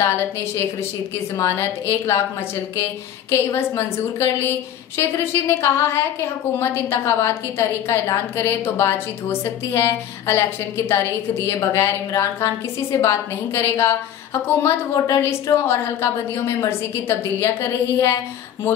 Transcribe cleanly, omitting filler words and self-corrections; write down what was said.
अदालत ने शेख रशीद की ज़मानत 1 लाख मुचलके के इवज़ मंजूर कर ली। शेख रशीद ने कहा है कि हुकूमत इंतखाबात की तारीख का ऐलान करे तो बातचीत हो सकती है। इलेक्शन की तारीख दिए बगैर इमरान खान किसी से बात नहीं करेगा। हुकूमत वोटर लिस्टों और हल्का बंदियों में मर्जी की तब्दीलियाँ कर रही है।